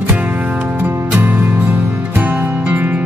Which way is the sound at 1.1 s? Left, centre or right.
Right.